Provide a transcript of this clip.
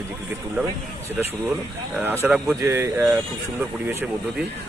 যে cricket tournament সেটা শুরু হলো। আশা রাখবো যে খুব সুন্দর পরিবেশের মধ্য দিয়ে।